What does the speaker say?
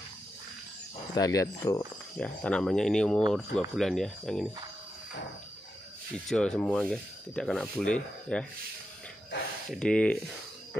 Kita lihat tuh ya, tanamannya ini umur 2 bulan ya, yang ini hijau semua ya, tidak kena bule ya. Jadi.